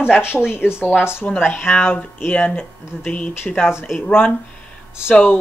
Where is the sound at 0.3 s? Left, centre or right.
Centre.